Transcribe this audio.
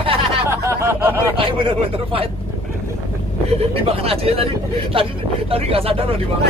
Om Rifai bener-bener fight. Dimakan aja tadi nggak sadar loh dimakan.